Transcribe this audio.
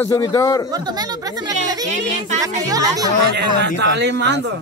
Suscriptor. Por lo menos, préstame la que le di. La que yo le di. Está limando.